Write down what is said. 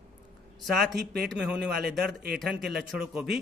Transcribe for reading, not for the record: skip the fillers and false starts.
साथ ही पेट में होने वाले दर्द, ऐंठन के लक्षणों को भी।